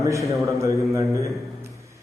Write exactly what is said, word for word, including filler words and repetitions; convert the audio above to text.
Permission ఇవ్వడం జరిగిందండి.